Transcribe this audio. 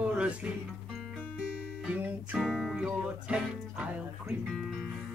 Asleep, into your tent I'll creep.